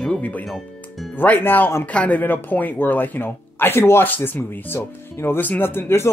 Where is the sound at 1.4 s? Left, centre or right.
Left.